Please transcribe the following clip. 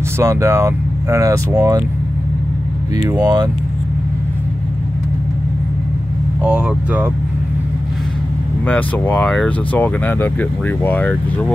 Sundown NS1 V1 all hooked up. Mess of wires. It's all gonna end up getting rewired because there